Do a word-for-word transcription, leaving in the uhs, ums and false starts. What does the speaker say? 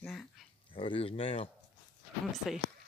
That. How it is now. Let's see.